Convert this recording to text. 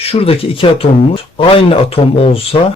Şuradaki iki atomumuz aynı atom olsa